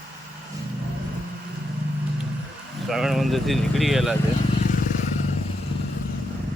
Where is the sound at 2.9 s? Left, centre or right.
Centre.